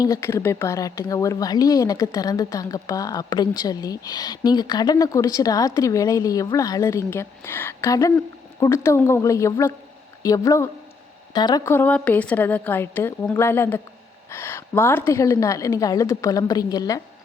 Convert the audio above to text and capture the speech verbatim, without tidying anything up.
நீங்கள் கிருபை பாராட்டுங்க, ஒரு வழியை எனக்கு திறந்து தாங்கப்பா அப்படின்னு சொல்லி நீங்கள் கடனை குறித்து ராத்திரி வேளையில் எவ்வளோ அழுறீங்க. கடன் கொடுத்தவங்க உங்களை எவ்வளோ எவ்வளோ தரக்குறைவாக பேசுகிறத காட்டு உங்களால் அந்த வார்த்தைகளினால் நீங்கள் அழுது புலம்புறீங்கல்ல.